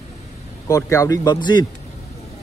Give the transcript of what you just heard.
Cột kèo đinh bấm zin.